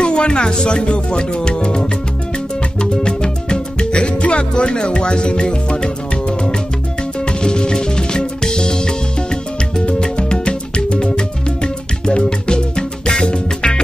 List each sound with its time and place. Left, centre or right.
0.0 s music: left
2.8 s music: left